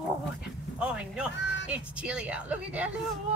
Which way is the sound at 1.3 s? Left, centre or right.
Left.